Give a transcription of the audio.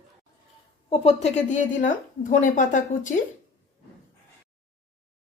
ওপর থেকে দিয়ে দিলাম ধনে পাতা কুচি।